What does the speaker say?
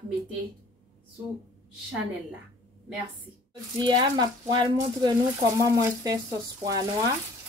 Mete sou chanèl la. Mèsi. Jodi a, m ap pral montre nou kòman mwen fè sòs pwa nwa.